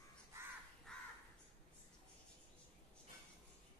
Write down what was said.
(no speech)